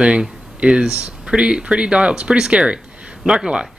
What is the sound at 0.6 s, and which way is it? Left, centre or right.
Speech, right.